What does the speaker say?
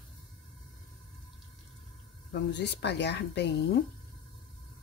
Vamos espalhar bem.